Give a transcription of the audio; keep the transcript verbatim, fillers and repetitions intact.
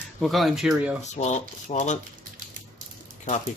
We'll call him Cheerio. Swall, Swalot, Coffee.